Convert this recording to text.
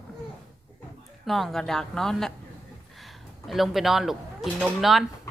น้องก็อยากนอนแล้ว ลงไปนอนลูก กินนมนอน